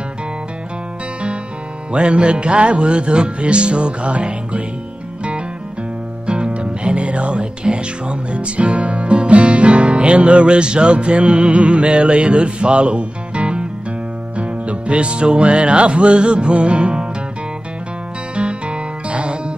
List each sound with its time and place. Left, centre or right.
1.9 s music: right
6.2 s music: right
18.3 s music: right